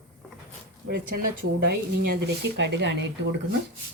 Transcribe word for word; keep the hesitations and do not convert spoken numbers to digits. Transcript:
വെളിച്ചെണ്ണ ചൂടായി. ഇനി ഞാൻ ഇതിലേക്ക് കടുകാണ് ഇട്ട് കൊടുക്കുന്നത്.